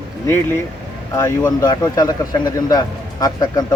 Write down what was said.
ನೀಡಲಿ. ಈ ಒಂದು ಆಟೋ ಚಾಲಕರ ಸಂಘದಿಂದ ಆಗ್ತಕ್ಕಂಥ.